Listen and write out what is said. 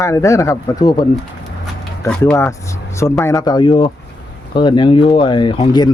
เด้อนะครับปลาทูเพิ่น ก็ถือว่าสดใหม่เนาะไปเอาอยู่ เพิ่นยังอยู่ไอ้ห้องเย็น